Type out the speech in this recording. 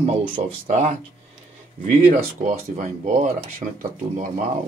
O soft start, vira as costas e vai embora, achando que está tudo normal.